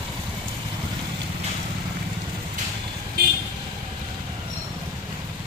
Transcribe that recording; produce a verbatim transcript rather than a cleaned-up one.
(no speech)